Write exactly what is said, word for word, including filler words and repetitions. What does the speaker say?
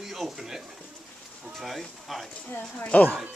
We open it. Okay. Hi. Hello, how are you? Oh.